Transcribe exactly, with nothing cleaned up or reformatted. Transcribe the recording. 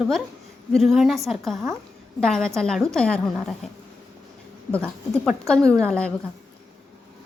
बरोबर विरघळण्यासारखा हा डाळव्याचा लाडू तयार होणार आहे. बघा किती पटकन मिळून आला आहे बघा.